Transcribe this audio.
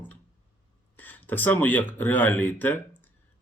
Так само, як реалії те,